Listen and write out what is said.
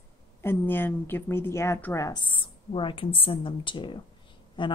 And then give me the address where I can send them to. And